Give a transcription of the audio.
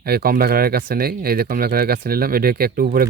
আগে কমলা কালারের কাছে নেই, এই যে কমলা কালারের কাছে নিলাম, এটাকে একটু উপরে।